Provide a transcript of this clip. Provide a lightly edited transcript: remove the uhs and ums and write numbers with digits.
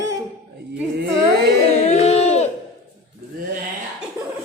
അയ്യേ.